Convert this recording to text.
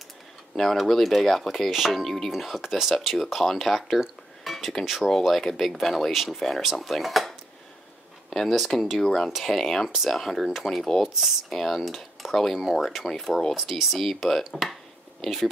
Now in a really big application, you would even hook this up to a contactor to control like a big ventilation fan or something. And this can do around 10 amps at 120 volts and probably more at 24 volts DC, but if you're